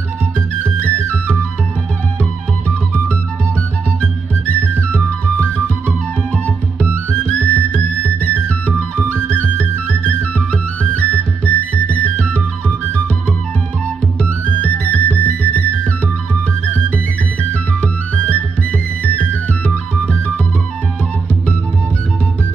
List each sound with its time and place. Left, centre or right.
0.8 s music: left
4.0 s music: left
7.1 s music: left
14.4 s music: left
18.1 s music: left